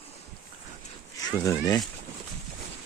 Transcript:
Şöyle.